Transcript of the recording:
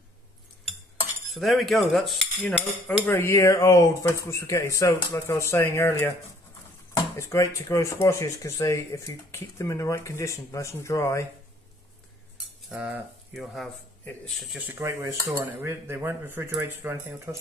So there we go, that's, you know, over a year old vegetable spaghetti. So, like I was saying earlier, it's great to grow squashes because if you keep them in the right conditions, nice and dry, you'll have, it's just a great way of storing it. They weren't refrigerated or anything, trust.